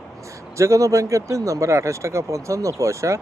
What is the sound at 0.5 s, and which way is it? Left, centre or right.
Speech, right.